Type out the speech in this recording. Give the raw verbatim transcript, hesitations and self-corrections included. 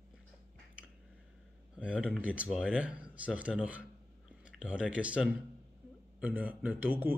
Ja, dann geht's weiter, sagt er noch, da hat er gestern eine, eine Doku.